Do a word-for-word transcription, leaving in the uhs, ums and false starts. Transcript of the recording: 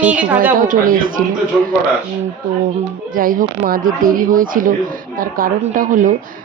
সময়টাও চলে এসেছিলো। তো যাই হোক, মাদের দেরি হয়েছিল, তার কারণটা হলো।